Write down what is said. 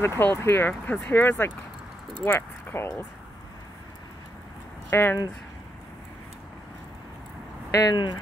The cold here, because here is like wet cold, and in